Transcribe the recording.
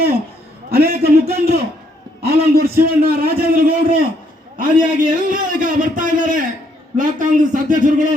ಅನೇಕ ಮುಖಂಡರು, ಆಲಂಗೂರ್ ಶಿವಣ್ಣ, ರಾಜೇಂದ್ರ ಗೌಡರು ಆದಿಯಾಗಿ ಎಲ್ಲರೂ ಈಗ ಬರ್ತಾ ಇದ್ದಾರೆ. ಬ್ಲಾಕ್ ಕಾಂಗ್ರೆಸ್ ಅಧ್ಯಕ್ಷರುಗಳು.